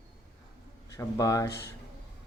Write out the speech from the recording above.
शाबाश.